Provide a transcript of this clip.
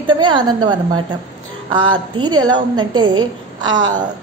ఆనందం అన్నమాట. ఆ తీరు ఎలా ఉందంటే ఆ.